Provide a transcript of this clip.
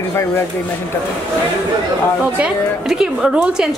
ভাই আসবে এই মেশিনটাতে। ওকে, এটা কি রোল চেঞ্জ?